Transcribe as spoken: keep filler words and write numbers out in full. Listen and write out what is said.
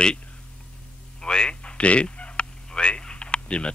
Oui. Oui. T. Oui. Des.